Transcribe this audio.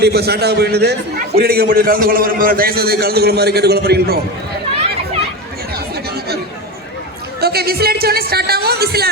இப்போ ஸ்டார்ட் ஆக போகின்றது. உரியடிக்கும் போட்டியில் கலந்து கொள்ள விரும்புகிற தயவுசெய்து கலந்து கொள்ளுமாறு கேட்டுக்கொள்ளப்படுகின்றோம். ஓகே, விசில் அடிச்ச உடனே ஸ்டார்ட் ஆகும். விசில்.